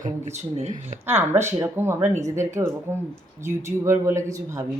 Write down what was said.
কিছু নেই। আর আমরা সেরকম, আমরা নিজেদেরকে ওরকম ইউটিউবার বলে কিছু ভাবি।